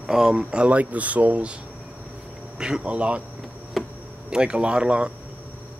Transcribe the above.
I like the soles a lot, like a lot, a lot.